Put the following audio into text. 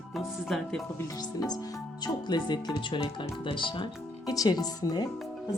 Sizler de yapabilirsiniz. Çok lezzetli bir çörek arkadaşlar. İçerisine